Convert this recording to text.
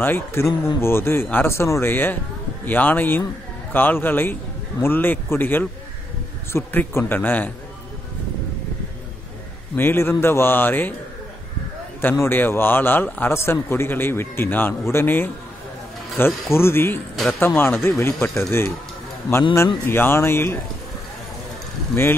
திரும்பும்போது அரசனுடைய யானையின் கால்களை முல்லைக் கொடிகள் சுற்றி கொண்டன. மேலிருந்தவாறே தன்னுடைய வாளால் அரசன் கொடிகளை வெட்டினான். உடனே குருதி இரத்தமானது வெளிப்பட்டது. மன்னன் யானையில்.